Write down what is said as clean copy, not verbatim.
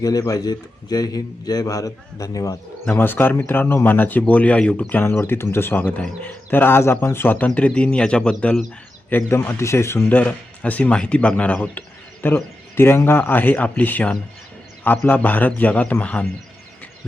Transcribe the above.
गेले पाहिजेत. जय हिंद, जय भारत, धन्यवाद. नमस्कार मित्रांनो, मनाची बोल या यूट्यूब चॅनलवरती तुमचं स्वागत आहे. तर आज आपण स्वातंत्र्य दिन याच्याबद्दल एकदम अतिशय सुंदर अशी माहिती बघणार आहोत. तर तिरंगा आहे आपली शान, आपला भारत जगात महान.